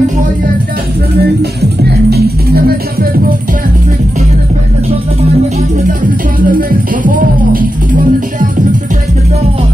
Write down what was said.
Oh yeah, that's the link. Yeah, you make a bit bombastic. Look at the famous on the mic, but I'm the that's the mix. Come on, rolling down to the break of dawn.